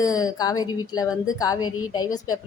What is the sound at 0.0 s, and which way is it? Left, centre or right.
Speech, centre.